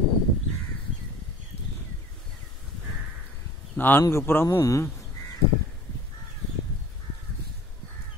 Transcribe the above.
நான்கு புறமும்.